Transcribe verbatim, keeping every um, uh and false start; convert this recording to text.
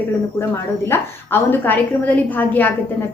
ಕೂಡ ಮಾಡೋದಿಲ್ಲ. ಆ ಒಂದು ಕಾರ್ಯಕ್ರಮದಲ್ಲಿ ಭಾಗಿಯಾಗದನ್ನ.